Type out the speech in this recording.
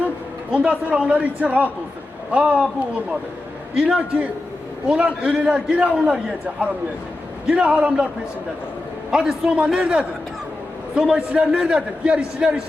Ondan sonra onları içi rahat olsun. Aa, bu olmadı. İnan ki olan ölüler yine onlar yiyecek, haram yiyecek. Yine haramlar peşindedir. Hadi Soma nerededir? Soma işçiler nerededir? Diğer işçiler.